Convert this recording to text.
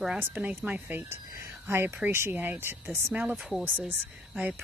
Grass beneath my feet. I appreciate the smell of horses. I